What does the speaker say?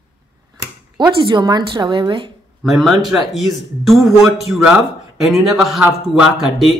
What is your mantra, wewe? My mantra is do what you love and you never have to work a day.